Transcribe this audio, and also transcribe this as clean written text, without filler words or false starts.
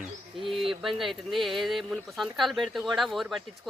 ఈ ఇబ్బంది అవుతుంది. ఏది మునుపు సంతకాలు పెడితే కూడా ఓరు పట్టించుకో.